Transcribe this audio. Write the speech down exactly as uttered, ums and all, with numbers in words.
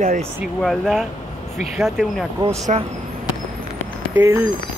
La desigualdad, fíjate una cosa, el